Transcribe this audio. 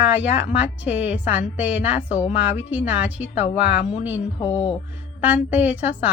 Kāyamajjhe santena somavidhinā jitavā munindo, tantejasā